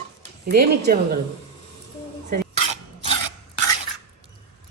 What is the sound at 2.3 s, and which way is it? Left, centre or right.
Dishes, right.